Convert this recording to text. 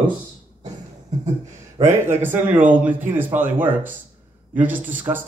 Right? Like a 7-year-old penis probably works. You're just disgusting.